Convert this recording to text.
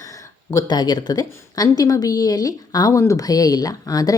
ಗೊತ್ತಾಗಿರ್ತದೆ. ಅಂತಿಮ BAಯಲ್ಲಿ ಆ ಒಂದು ಭಯ ಇಲ್ಲ. ಆದರೆ.